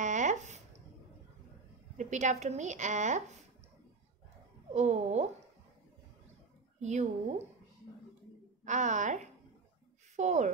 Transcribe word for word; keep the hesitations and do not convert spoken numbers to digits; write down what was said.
F, repeat after me, F O U R, four.